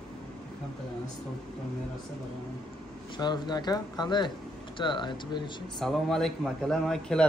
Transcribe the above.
Kamtar stop merasi. Sharofiddin aka, qanday? Bitta aytib beringchi. Assalomu alaykum akalar, man.